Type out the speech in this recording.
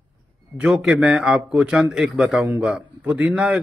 जो कि मैं आपको चंद एक बताऊंगा। पुदीना।